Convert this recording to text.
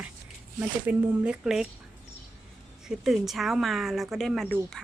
มันจะเป็นมุมเล็กๆ คือตื่นเช้ามาเราก็ได้มาดู